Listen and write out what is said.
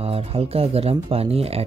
और हल्का गर्म पानी ऐड।